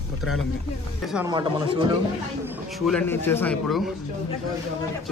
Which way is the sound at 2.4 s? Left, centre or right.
Centre.